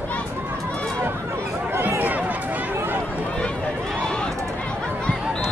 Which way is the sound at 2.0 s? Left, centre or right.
Right.